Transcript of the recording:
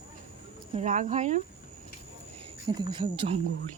রাগ হয় না? এদিকে সব জঙ্গল।